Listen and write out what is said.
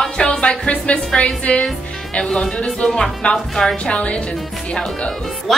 Chose like Christmas phrases, and we're gonna do this little mouth guard challenge and see how it goes.